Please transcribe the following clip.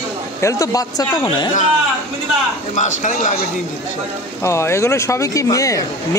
এগুলো তো বাচ্চা তো মনে হয়। মাসখানেক লাগবে ডিম দিতে। ও, এগুলো সবই কি মেয়ে?